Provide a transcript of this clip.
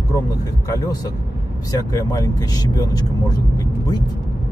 Огромных их колесах всякая маленькая щебеночка может быть.